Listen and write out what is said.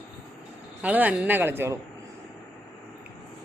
അവൾ തന്നെ കളിച്ചോളും.